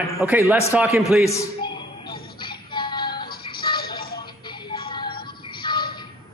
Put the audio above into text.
Okay, less talking, please.